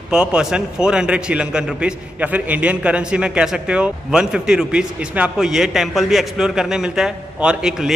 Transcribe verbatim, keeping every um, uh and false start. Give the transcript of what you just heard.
Per person four hundred Sri Lankan rupees या फिर Indian currency में कह सकते हो one fifty rupees. इसमें आपको ये टेम्पल भी एक्सप्लोर करने मिलता है और एक लेक।